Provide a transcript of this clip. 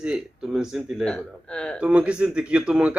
Tuman sinti lay baga. Tumanki sinti kiyo tumanka.